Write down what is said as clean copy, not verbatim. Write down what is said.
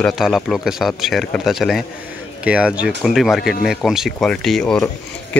सूरत हाल आप लोग के साथ शेयर करता चलें कि आज कुनरी मार्केट में कौन सी क्वालिटी और।